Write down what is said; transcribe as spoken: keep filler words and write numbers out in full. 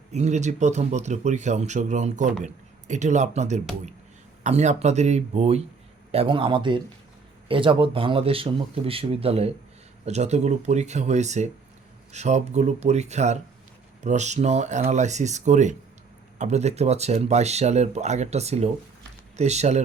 ইংরেজি প্রথম পত্রের পরীক্ষায় অংশগ্রহণ করবেন। এটা হলো আপনাদের বই। আমি আপনাদের এই বই এবং আমাদের এ যাবৎ বাংলাদেশ উন্মুক্ত বিশ্ববিদ্যালয়ে যতগুলো পরীক্ষা হয়েছে সবগুলো পরীক্ষার প্রশ্ন অ্যানালাইসিস করে আপনি দেখতে পাচ্ছেন বাইশ সালের আগেরটা ছিল, তেইশ সালের।